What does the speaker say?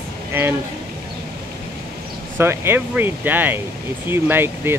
And so every day, if you make this